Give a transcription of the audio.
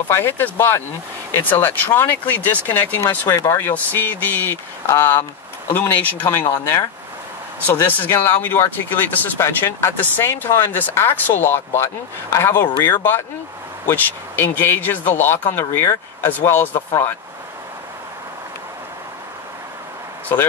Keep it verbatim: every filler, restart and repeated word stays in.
If I hit this button, it's electronically disconnecting my sway bar. You'll see the um, illumination coming on there. So this is gonna allow me to articulate the suspension. At the same time, this axle lock button, I have a rear button, which engages the lock on the rear as well as the front. So there.